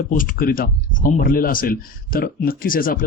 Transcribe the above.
पोस्टकरिता form भरलेला असेल तर नक्कीच याचा आपल्याला.